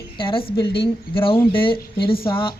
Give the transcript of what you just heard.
Terrace building, ground பெருசாக.